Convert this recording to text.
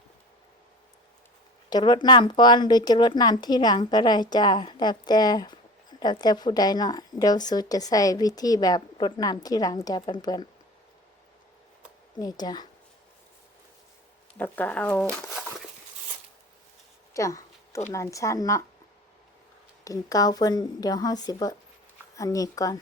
จะรดน้ำก่อนหรือจะรดน้ำทีหลังก็ได้จ้าแล้วแต่ผู้ใดเนาะเดี๋ยวสูจะใส่วิธีแบบรดน้ำทีหลังจ้าเพื่อนๆนี่จ้ะ แล้วก็เอา จ้ะต้นอัญชันเนาะ ดินเก่าเพิ่นเดี๋ยวเฮาสิบ่ อันนี้ก่อน